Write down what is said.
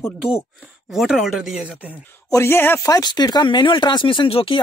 और 2 water holder दिए जाते हैं। और ये है 5 स्पीड का मैनुअल ट्रांसमिशन जो कि